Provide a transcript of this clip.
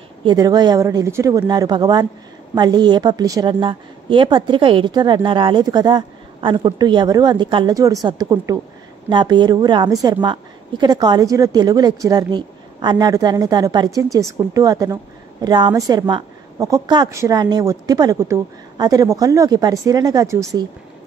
ఎదురుగా ఎవరో నిలుచుని ఉన్నారు. భగవాన్, మళ్ళీ ఏ పబ్లిషర్ అన్నా ఏ పత్రిక ఎడిటర్ అన్నా రాలేదు కదా అనుకుంటూ ఎవరు అంది కళ్ళజోడు సర్దుకుంటూ. నా పేరు రామశర్మ, ఇక్కడ కాలేజీలో తెలుగు లెక్చరర్ని అన్నాడు తనని తాను పరిచయం చేసుకుంటూ అతను. రామశర్మ ఒక్కొక్క అక్షరాన్నే ఒత్తి పలుకుతూ అతని ముఖంలోకి పరిశీలనగా చూసి,